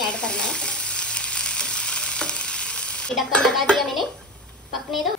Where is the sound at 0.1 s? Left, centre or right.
Centre.